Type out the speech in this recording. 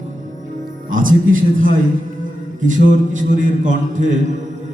আছে কি সেথায় কিশোর কিশোরীর কণ্ঠে?